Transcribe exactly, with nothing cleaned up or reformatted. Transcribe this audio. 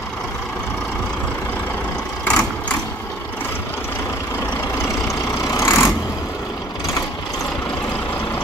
(no speech)